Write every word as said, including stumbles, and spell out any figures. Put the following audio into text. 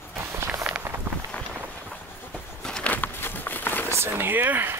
Put this in here.